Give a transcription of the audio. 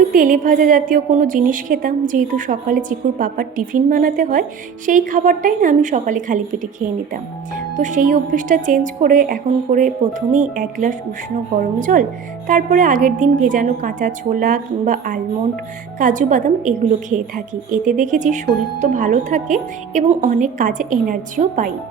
তেলে ভাজা জাতীয় কোনো জিনিস খেতাম, যেহেতু সকালে চিকুর পাপার টিফিন বানাতে হয়, সেই খাবারটাই না আমি সকালে খালি পেটে খেয়ে নিতাম। তো সেই অভ্যেসটা চেঞ্জ করে এখন করে প্রথমেই এক গ্লাস উষ্ণ গরম জল, তারপরে আগের দিন ভেজানো কাঁচা ছোলা কিংবা আলমন্ড, কাজু বাদাম এগুলো খেয়ে থাকি। এতে দেখেছি শরীর তো ভালো থাকে এবং অনেক কাজে এনার্জিও পাই।